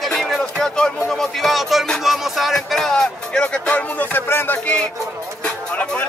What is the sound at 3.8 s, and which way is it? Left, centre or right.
Speech, left.